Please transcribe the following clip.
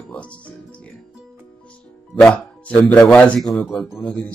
Posto sentire. Bah, sembra quasi come qualcuno che